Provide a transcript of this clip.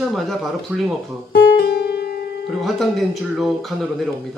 하자마자 바로 pulling off, 그리고 할당된 줄로 칸으로 내려옵니다.